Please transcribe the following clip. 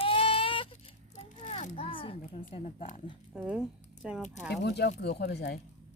ซิมบ่ต้องใส่น้ำตาลนะ เออใส่มะพร้าว ไอ้บุญจะเอาเกลือค่อยไปใส่